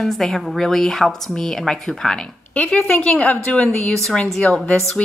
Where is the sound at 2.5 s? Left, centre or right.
Left.